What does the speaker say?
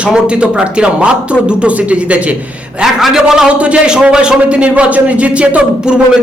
সমর্থিত প্রার্থীরা মাত্র দুটো সিটে জিতেছে। আগে বলা হতো যে সমবায় সমিতি নির্বাচনে জিতছে তো পূর্ব।